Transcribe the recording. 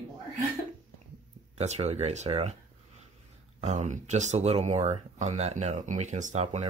More. That's really great, Sarah. Just a little more on that note, and we can stop whenever.